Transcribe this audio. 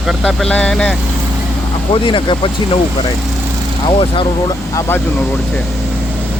કરતાં પહેલાં એને ખોદી નાખે, પછી નવું કરાય. આવો સારો રોડ આ બાજુનો રોડ છે.